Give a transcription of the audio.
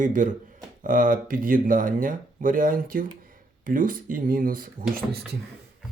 Вибір під'єднання варіантів, плюс і мінус гучності.